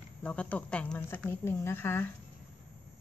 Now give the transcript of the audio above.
เราก็ตกแต่งมันสักนิดนึงนะคะ